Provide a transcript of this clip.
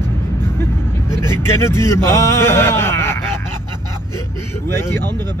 Ik ken het hier, man. Ah. Hoe heet die andere?